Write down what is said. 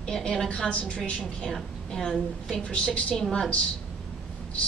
In a concentration camp, and I think for 16 months.